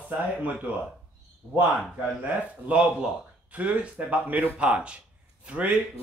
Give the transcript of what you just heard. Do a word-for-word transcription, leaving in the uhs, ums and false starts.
Say it and we'll do it. One, go left, low block. Two, step up middle punch. Three,